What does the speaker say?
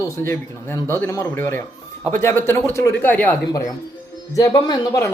ദിവസം ജപിക്കണം. എന്താ ഇതിന് മറുപടി പറയാം. അപ്പോൾ ജപത്തിനെ കുറിച്ചുള്ളൊരു കാര്യം ആദ്യം പറയാം. ജപം എന്ന് പറയുന്നത്